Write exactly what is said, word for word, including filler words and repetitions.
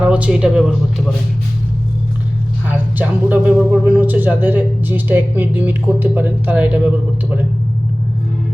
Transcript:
হচ্ছে এটা ব্যবহার করতে পারেন। আর জাম্বুটা ব্যবহার করবেন হচ্ছে যাদের জিনিসটা এক মিনিট দুই মিনিট করতে পারেন, তারা এটা ব্যবহার করতে পারেন।